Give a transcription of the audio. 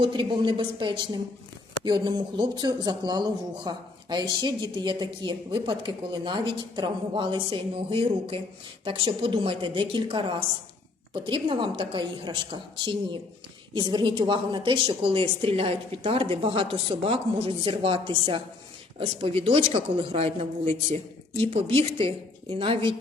Непотрібом небезпечним. І одному хлопцю заклало вуха. А ще, діти, є такі випадки, коли навіть травмувалися і ноги, і руки. Так що подумайте декілька раз, потрібна вам така іграшка чи ні. І зверніть увагу на те, що коли стріляють петарди, багато собак можуть зірватися з повідочка, коли грають на вулиці, і побігти, і навіть.